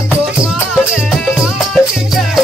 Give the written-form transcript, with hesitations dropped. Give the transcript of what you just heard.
तुम्हारे।